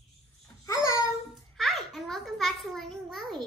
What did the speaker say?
Hello! Hi, and welcome back to Learning Lily.